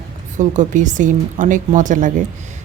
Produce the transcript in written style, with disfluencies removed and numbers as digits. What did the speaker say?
ফুলকপি, সিম অনেক মজা লাগে।